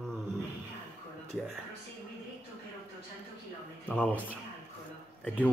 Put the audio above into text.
Tiè. Alla vostra. E di